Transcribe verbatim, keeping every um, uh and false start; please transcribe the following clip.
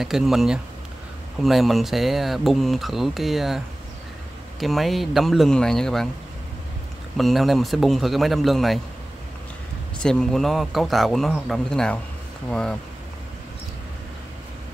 Kênh mình nha. Hôm nay mình sẽ bung thử cái cái máy đấm lưng này nha các bạn. Mình hôm nay mình sẽ bung thử cái máy đấm lưng này, xem của nó cấu tạo của nó hoạt động như thế nào và.